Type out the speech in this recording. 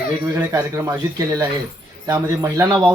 वेगवेगळे कार्यक्रम आयोजित केलेले आहेत. त्यामध्ये महिलांना वाव.